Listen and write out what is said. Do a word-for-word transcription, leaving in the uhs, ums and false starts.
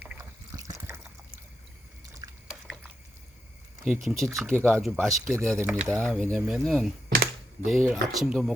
이 김치찌개가 아주 맛있게 돼야 됩니다. 왜냐면은 내일 아침도 먹.